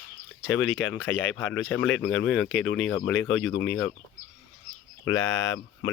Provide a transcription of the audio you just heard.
ใช้บริการขยายพันธุ์โดยใช้เมล็ดเหมือนกันเพื่อนสังเกตดูนี่ครับเมล็ดเขาอยู่ตรงนี้ครับ เวลา